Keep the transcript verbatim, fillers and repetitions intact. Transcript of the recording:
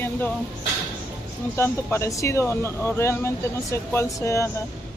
Viendo un tanto parecido o, no, o realmente no sé cuál sea la,